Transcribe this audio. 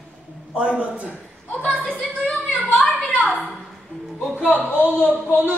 Ay battı. Okan, sesin duyulmuyor, bağır biraz. Okan oğlum konuş.